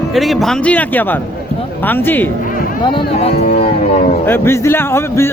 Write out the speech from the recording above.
এটা কি ভাঞ্জি নাকি আবার? ভাঞ্জি? না না না, বীজ দিলে হবে।